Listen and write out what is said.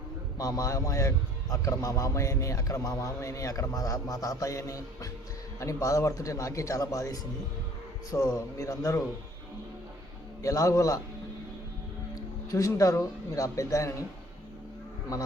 మా మామయ్య అక్కడ, మా మామయ్యని అక్కడ, మా మామయ్యని అక్కడ, మా తాతయ్యని అని బాధపడుతుంటే నాకే చాలా బాధేసింది. సో మీరందరూ ఎలాగోలా చూసింటారు మీరు ఆ పెద్ద ఆయనని. మన.